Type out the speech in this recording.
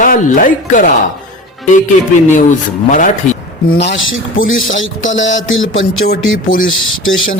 Like करा. AKP news Marathi. Nashik police आयुक्तालयातील Panchavati police station.